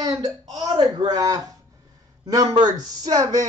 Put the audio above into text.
And autograph numbered 7.